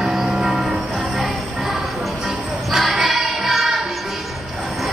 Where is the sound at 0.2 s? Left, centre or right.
Centre.